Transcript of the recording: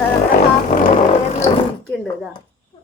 നമ്മുടെ പാപ്പു ചെയറിൽ ഇരിക്കുന്നുണ്ട്. ഇതാ.